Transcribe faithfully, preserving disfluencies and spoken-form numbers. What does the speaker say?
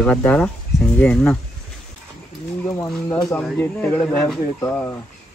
වත් දාලා සංජය එන්න. ඌද මන්දා සබ්ජෙක්ට් එකට බහැපු එකා.